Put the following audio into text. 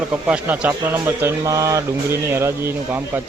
કપાસના છાપરા નંબર 3માં ડુંગળીની હરાજીનું કામકાજ.